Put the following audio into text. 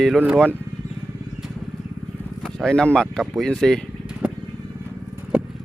ล้วนๆ ใช้น้ำหมักกับปุ๋ยอินทรีย์